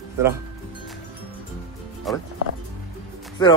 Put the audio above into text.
ステラ。あれ？ステラ。